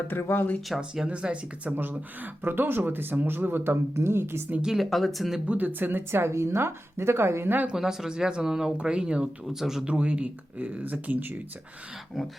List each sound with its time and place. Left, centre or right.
0.1 s speech: left
0.8 s speech: centre; by 4.4 s right
4.6 s speech: centre
5.5 s a woman's voice: right
7.7 s speech: centre
9.8 s speech: centre